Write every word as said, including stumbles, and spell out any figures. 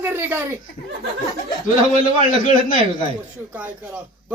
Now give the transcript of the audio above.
रे काय रे? तुला बोल वाढलं कळत नाही का काय? पशु काय करा.